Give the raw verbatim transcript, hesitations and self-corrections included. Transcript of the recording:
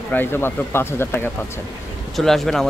প্রাইসও মাত্র পাঁচ হাজার টাকা পাচ্ছেন। চলে আসবেন আমাদের।